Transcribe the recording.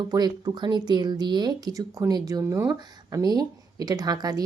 উপরে একটুখানি তেল দিয়ে কিছুক্ষণের জন্য আমি এটা ঢাকা দিয়ে।